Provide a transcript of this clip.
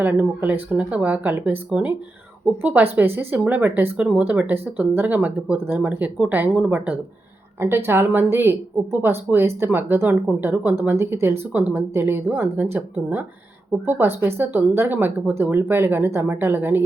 అన్ని ముక్కలు వేసుకున్నాక బాగా కలిపేసుకొని ఉప్పు పసుపు వేసి సిమ్లో పెట్టేసుకొని మూత పెట్టేస్తే తొందరగా మగ్గిపోతుంది. మనకి ఎక్కువ టైం కూడా పట్టదు. అంటే చాలామంది ఉప్పు పసుపు వేస్తే మగ్గదు అనుకుంటారు, కొంతమందికి తెలుసు, కొంతమంది తెలియదు, అందుకని చెప్తున్నా. ఉప్పు పసుపు వేస్తే తొందరగా మగ్గిపోతుంది ఉల్లిపాయలు కానీ టమాటాలు కానీ.